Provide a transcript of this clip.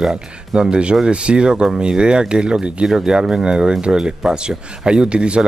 Donde yo decido con mi idea qué es lo que quiero que armen dentro del espacio. Ahí utilizo